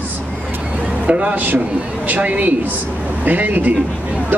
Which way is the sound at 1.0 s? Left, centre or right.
Right.